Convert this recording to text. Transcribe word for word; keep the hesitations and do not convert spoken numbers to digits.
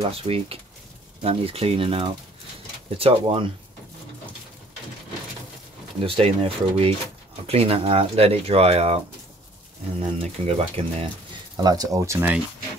Last week, that needs cleaning out. The top one, they'll stay in there for a week. I'll clean that out, let it dry out, and then they can go back in there. I like to alternate.